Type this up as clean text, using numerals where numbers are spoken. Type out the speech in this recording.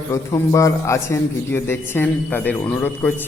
প্রথমবার আছেন, ভিডিও দেখছেন, তাদের অনুরোধ করছি।